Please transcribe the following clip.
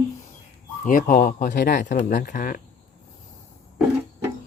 อย่างเงี้ยพอใช้ได้สำหรับร้านค้า